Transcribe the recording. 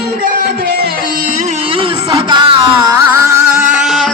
देई सदा.